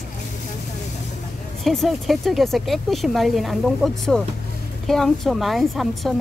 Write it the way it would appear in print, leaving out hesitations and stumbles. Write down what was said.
세척해서 깨끗이 말린 안동고추 태양초 13,000원.